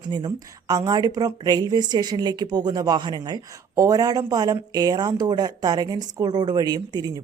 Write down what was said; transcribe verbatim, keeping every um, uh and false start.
നിന്നും അങ്ങാടിപ്പുറം റെയിൽവേ സ്റ്റേഷനിലേക്ക് പോകുന്ന വാഹനങ്ങൾ ഓരാടം പാലം, ഏറാന്തോട്, തരകൻ സ്കൂൾ റോഡ് വഴിയും തിരിഞ്ഞു.